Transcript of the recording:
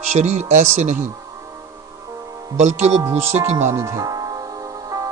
शरीर ऐसे नहीं, बल्कि वो भूसे की मानिंद है।